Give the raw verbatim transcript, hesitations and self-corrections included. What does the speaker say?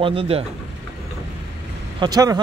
왔는데 하차를.